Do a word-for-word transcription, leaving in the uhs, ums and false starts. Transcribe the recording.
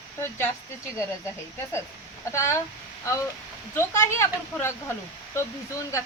तो जास्तीची गरज आहे. तसंच आता जो काही आपण खुराक घालू तो भिजवून घातला.